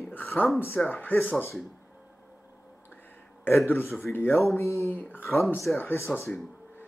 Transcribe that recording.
Hamse hisasin. Edrusu fil yevmi hamse hisasin.